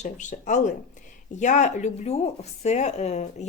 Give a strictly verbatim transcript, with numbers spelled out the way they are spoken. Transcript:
Дешевше. Але я люблю все.